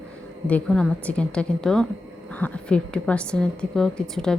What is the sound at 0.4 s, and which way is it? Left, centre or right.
A woman's voice, centre.